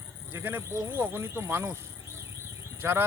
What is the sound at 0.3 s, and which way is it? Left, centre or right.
Speech, right.